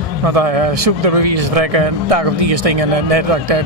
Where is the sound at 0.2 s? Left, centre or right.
Right.